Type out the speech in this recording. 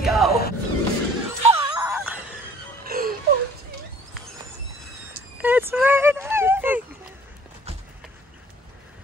Go. It's raining!